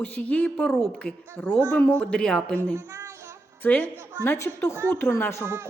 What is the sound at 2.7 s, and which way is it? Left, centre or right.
Child singing, right.